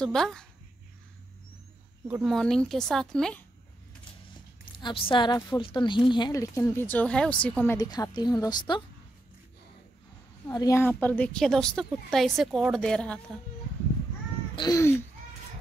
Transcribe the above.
सुबह good morning के साथ में। अब सारा फूल तो नहीं है, लेकिन भी जो है उसी को मैं दिखाती हूँ दोस्तों। और यहाँ पर देखिए दोस्तों, कुत्ता इसे कोड़ दे रहा था।